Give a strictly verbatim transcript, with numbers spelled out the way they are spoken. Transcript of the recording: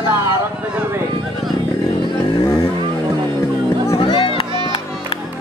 आराम से খেলবে।